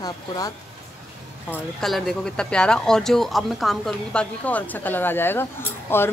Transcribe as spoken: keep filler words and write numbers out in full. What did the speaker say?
आपको रात। और कलर देखो कितना प्यारा, और जो अब मैं काम करूँगी बाकी का और अच्छा कलर आ जाएगा। और।